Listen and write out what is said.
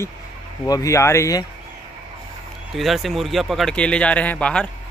वो अभी आ रही है। तो इधर से मुर्गियाँ पकड़ के ले जा रहे हैं बाहर।